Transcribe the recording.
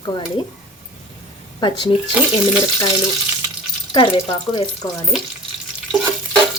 పచ్చిమిర్చి, ఎండుమిరపకాయలు, కరివేపాకు వేసుకోవాలి.